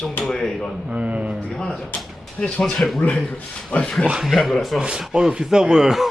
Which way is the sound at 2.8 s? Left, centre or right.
Centre.